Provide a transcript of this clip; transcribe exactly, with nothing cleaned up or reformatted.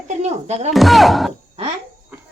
ನೀವು ದಗದ. ಹಾ.